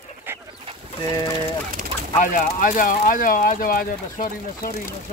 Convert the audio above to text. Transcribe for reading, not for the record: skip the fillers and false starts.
تے آ جا، آ جاؤ، آ جاؤ، آ جاؤ، آ جاؤ، نسو نہیں، نسو نہیں، نسو۔